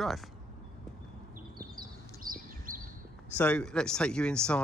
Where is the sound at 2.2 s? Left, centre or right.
Right.